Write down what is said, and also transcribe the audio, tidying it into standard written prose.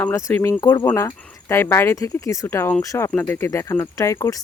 আমরা সুইমিং করব না, তাই বাইরে থেকে কিছুটা অংশ আপনাদেরকে দেখানোর ট্রাই করছি।